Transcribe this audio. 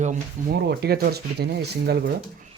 ಮೂರು ಒಟ್ಟಿಗೆ ತೋರಿಸ್ಬಿಡ್ತೀನಿ ಈ ಸಿಂಗಲ್ಗಳು.